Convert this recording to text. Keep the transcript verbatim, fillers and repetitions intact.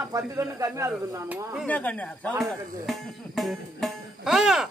பத்து கண்ணு கம்மியா இருக்குது நானும். என்ன கண்ணு? ஆ.